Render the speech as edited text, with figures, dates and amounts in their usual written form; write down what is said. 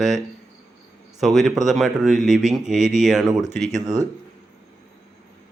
സൗകര്യപ്രദമായിട്ടൊരു living ഏരിയയാണ് കൊടുത്തിരിക്കുന്നത്.